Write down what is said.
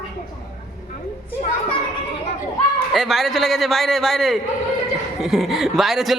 এই বাইরে চলে গেছে, বাইরে বাইরে বাইরে চলে।